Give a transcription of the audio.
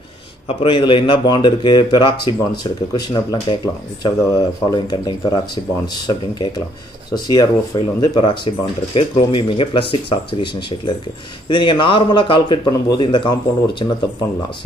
அப்புறம் இதில் என்ன பாண்ட் இருக்குது? பெராக்சி பாண்ட்ஸ் இருக்குது. கொஷின் அப்படிலாம் கேட்கலாம், which of the following contain peroxy bonds அப்படின்னு கேட்கலாம். ஸோ CrO5 வந்து பெராக்சி பாண்ட் இருக்குது. குரோமியம் இங்கே +6 ஆக்சிடேஷன் ஸ்டேட்டில் இருக்குது. இது நீங்கள் நார்மலாக கால்குலேட் பண்ணும்போது இந்த காம்பவுண்ட் ஒரு சின்ன தப்பு பண்ணலாம்.